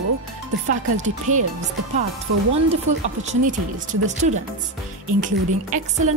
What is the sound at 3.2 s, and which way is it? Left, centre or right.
A woman's voice, centre.